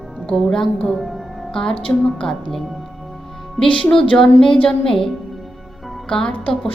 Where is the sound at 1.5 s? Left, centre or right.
Centre.